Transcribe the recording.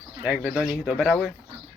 Jakby do nich dobrały.